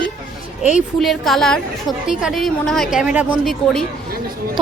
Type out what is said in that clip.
এই ফুলের কালার সত্যিকারেরই মনে হয় ক্যামেরাবন্দি করি।